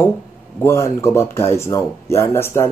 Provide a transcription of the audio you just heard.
Go and go baptize now. You understand?